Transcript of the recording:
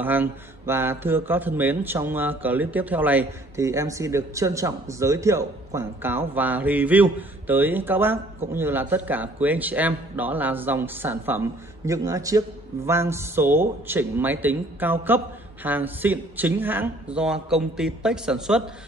Hàng. Và thưa các thân mến, trong clip tiếp theo này thì em xin được trân trọng giới thiệu, quảng cáo và review tới các bác cũng như là tất cả quý anh chị em, đó là dòng sản phẩm những chiếc vang số chỉnh máy tính cao cấp, hàng xịn chính hãng do công ty Tech sản xuất.